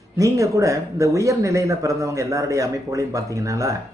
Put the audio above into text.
நீங்க கூட இந்த உயர் நிலையில பிறந்தவங்க எல்லாருடைய அமைப்புகளையும் பார்த்தீங்கன்னால.